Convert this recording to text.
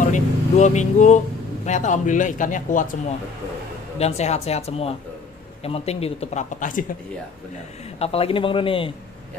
Roni. 2 minggu ternyata alhamdulillah ikannya kuat semua. Betul, betul. Dan sehat-sehat semua. Betul. Yang penting ditutup rapat aja. Iya, benar. Apalagi nih Bang Roni? Ya.